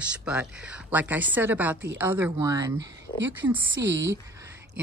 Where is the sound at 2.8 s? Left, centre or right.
Right.